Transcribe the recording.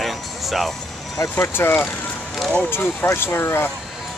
So I put 02 Chrysler.